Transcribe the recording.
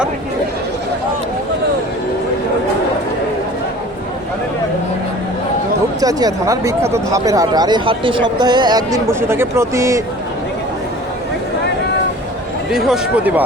দুপচাঁচিয়া থানার বিখ্যাত ধাপের হাট। আর এই হাটটি সপ্তাহে একদিন বসে থাকে, প্রতি বৃহস্পতিবার।